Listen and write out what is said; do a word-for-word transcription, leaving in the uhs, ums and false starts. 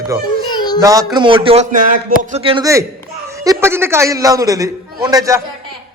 കേട്ടോ. ഇതാക്കണ മോട്ടിയോളെ snack box ഒക്കെയാണിതേ. ഇപ്പൊ ഇതിന്റെ കയ്യില്ലാന്ന് ഇടല് കൊണ്ടേച്ചാ.